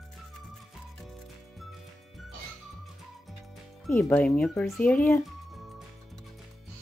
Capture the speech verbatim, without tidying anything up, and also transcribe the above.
I bëjmë një përzierje.